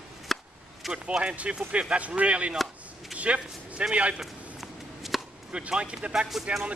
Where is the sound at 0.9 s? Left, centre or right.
Right.